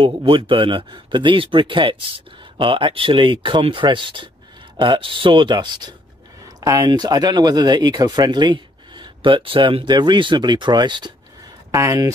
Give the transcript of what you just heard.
Woodburner, but these briquettes are actually compressed sawdust, and I don't know whether they're eco-friendly, but they're reasonably priced, and